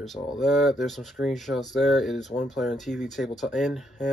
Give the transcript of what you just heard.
There's all that. There's some screenshots there. It is one player in TV, tabletop, and